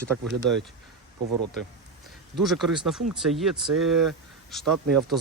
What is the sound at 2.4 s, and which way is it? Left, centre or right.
Speech, centre.